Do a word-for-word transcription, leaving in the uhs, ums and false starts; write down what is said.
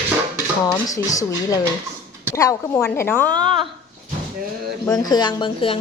หอมสุยๆเลย เท่าคือมวนแท้เนาะ เบิ่งเครื่องเบิ่งเครื่อง.